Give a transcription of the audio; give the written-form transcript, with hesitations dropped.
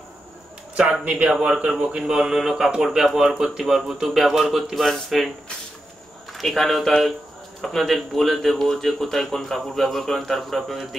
চাঁদনি ব্যবহার করবো কিংবা অন্য অন্য কাপড় ব্যবহার করতে পারবো, তো ব্যবহার করতে পারেন ফ্রেন্ড। এখানেও তাই আপনাদের বলে দেবো যে কোথায় কোন কাপড় ব্যবহার করেন, তারপর আপনাদের।